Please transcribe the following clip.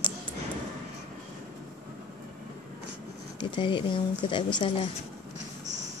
Dia tarik dengan muka tak bersalah.